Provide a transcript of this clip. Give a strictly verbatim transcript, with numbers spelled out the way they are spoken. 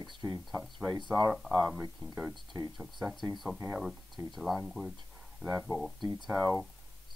Extreme TuxRacer. Um, we can go to change of settings from here. We can change the language, level of detail.